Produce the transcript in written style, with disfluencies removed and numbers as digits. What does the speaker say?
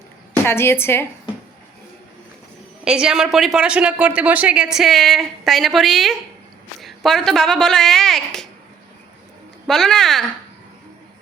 সাজিয়েছে। এই যে আমার পরি পড়াশোনা করতে বসে গেছে, তাই না পরি? পরে তো বাবা বলো এক, বলো না।